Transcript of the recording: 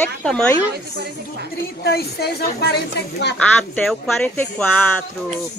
Que tamanho? Do 36 ao 44. Até o 44.